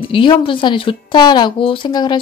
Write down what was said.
위험 분산에 좋다라고 생각을 할